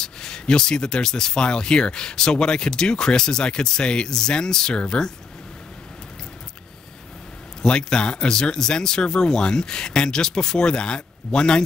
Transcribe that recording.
You'll see that there's this file here. So what I could do, Chris, is I could say XenServer, like that, a XenServer 1, and just before that,